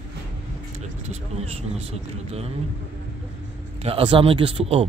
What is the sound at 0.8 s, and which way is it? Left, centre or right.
Speech, right.